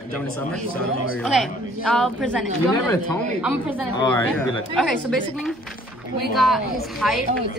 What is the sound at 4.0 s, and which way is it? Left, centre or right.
Speech, centre.